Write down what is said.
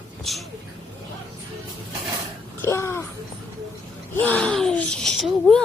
야, 야, 저 뭐야?